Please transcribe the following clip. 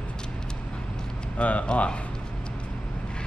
Off.